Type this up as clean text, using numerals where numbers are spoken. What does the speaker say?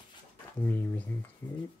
Let me everything smooth.